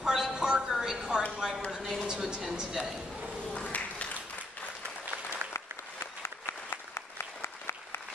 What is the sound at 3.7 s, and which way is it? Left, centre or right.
Applause, left.